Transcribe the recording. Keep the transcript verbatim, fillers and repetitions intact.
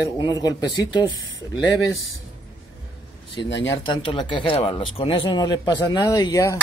Unos golpecitos leves, sin dañar tanto la caja de válvulas. Con eso no le pasa nada y ya.